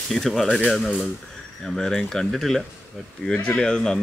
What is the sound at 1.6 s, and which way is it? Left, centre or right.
Speech, centre.